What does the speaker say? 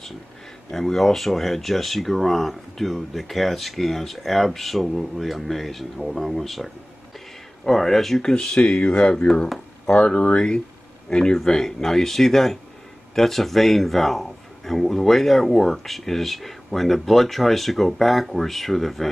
And we also had Jesse Garant do the CAT scans. Absolutely amazing. Hold on one second. All right, as you can see, you have your artery and your vein. Now you see that? That's a vein valve. And the way that works is when the blood tries to go backwards through the vein,